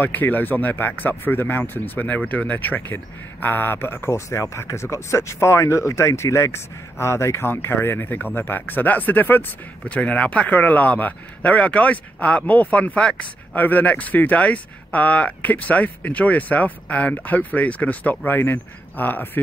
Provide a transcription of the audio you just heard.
Kilos on their backs up through the mountains when they were doing their trekking. But of course the alpacas have got such fine little dainty legs, they can't carry anything on their back. So that's the difference between an alpaca and a llama. There we are, guys. More fun facts over the next few days. Keep safe, enjoy yourself, and hopefully it's going to stop raining a few.